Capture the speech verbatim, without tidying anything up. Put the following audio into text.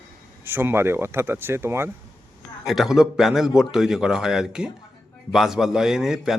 সোমবারে, অর্থাৎ আছে তোমার এটা হলো প্যানেল বোর্ড তৈরি করা হয় আর কি, বাসবার লাইনে।